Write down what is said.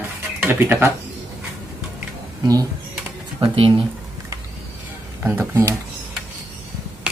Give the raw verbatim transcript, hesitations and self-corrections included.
Lebih dekat. Ini seperti ini bentuknya.